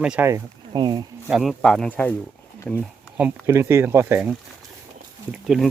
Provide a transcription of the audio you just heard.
ไม่ใช่ครับต้องอันป่านั้นใช่อยู่ เป็นห้องจุลินทรีย์สังเคราะห์แสง จุลิน